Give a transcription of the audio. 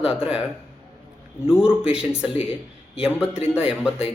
100 ಪೇಷಂಟ್ಸಲ್ಲಿ 80ರಿಂದ 85.